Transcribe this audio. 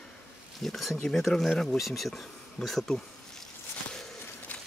Где-то сантиметров, наверное, 80 в высоту.